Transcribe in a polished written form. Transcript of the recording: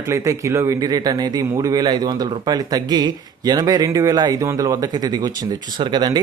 అట్లయితే కిలో వెండి రేట్ అనేది 3,500 రూపాయలు తగ్గి 82,500 వద్దకైతే దిగొచ్చింది. చూసారు కదండి.